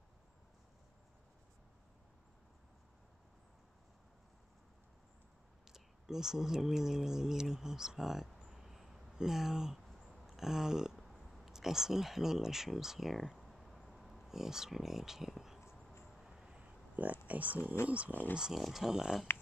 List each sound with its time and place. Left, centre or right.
5.7 s speech: centre
8.5 s a sound: centre
11.0 s speech: centre
16.0 s vehicle: centre
16.4 s a sound: right
16.9 s speech: right
18.4 s speech: centre